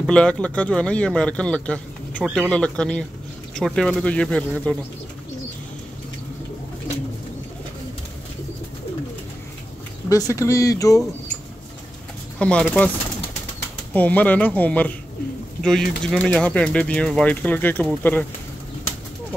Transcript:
Black लक्का जो है ना, ये अमेरिकन लक्का है, छोटे वाला लक्का नहीं है। छोटे वाले तो ये फिर रहे हैं दोनों। बेसिकली जो हमारे पास होमर है ना, होमर जो ये जिन्होंने यहाँ पे अंडे दिए हैं, वाइट कलर के कबूतर है।